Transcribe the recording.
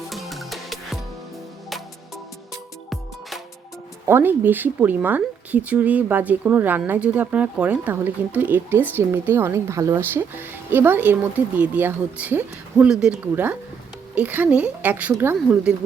অনেক বেশি পরিমাণ খিচুড়ি বা যে কোনো রান্নায় যদি আপনারা করেন তাহলে কিন্তু এর টেস্ট এমনিতেই অনেক ভালো আসে। এবার এর মধ্যে দিয়ে দেওয়া হচ্ছে হলুদের গুঁড়া। এখানে 100 গ্রাম হলুদের গুঁড়া।